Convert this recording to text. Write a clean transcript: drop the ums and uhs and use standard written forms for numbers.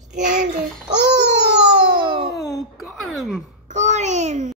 Landed. Oh! Oh, got him. Got him.